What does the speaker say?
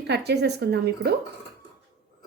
Cut చేసేసుకుందాం ఇప్పుడు.